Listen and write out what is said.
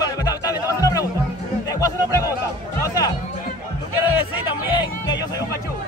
Está bien, te voy a hacer una pregunta. Te voy a hacer una pregunta. O sea, ¿tú quieres decir también que yo soy un cachú?